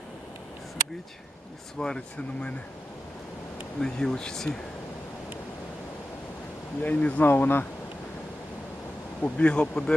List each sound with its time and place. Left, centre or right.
1.8 s speech: centre
3.8 s speech: centre
6.8 s speech: left
9.2 s speech: centre